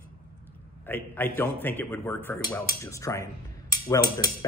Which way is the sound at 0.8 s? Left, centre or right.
Centre.